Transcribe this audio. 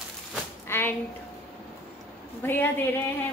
And भैया दे रहे हैं।